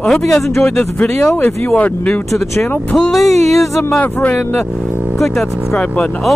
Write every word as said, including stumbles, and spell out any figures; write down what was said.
I hope you guys enjoyed this video. If you are new to the channel, please, my friend, click that subscribe button.